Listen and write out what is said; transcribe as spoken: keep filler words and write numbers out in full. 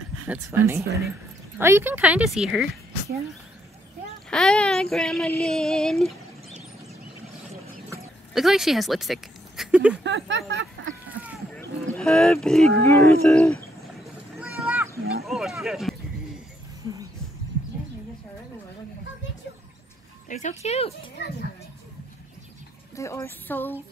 That's funny. That's funny. Oh, you can kind of see her. Yeah. Yeah. Hi, Grandma Lynn. Looks like she has lipstick. Hi, Big Bertha. Yeah. They're so cute. They are so